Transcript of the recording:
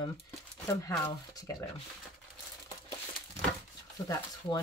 them somehow together. So that's one.